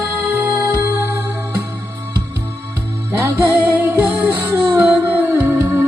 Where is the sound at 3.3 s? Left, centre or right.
Right.